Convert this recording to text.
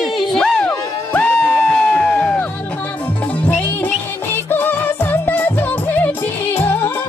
खैरेनीको सन्ताजो भेटियो।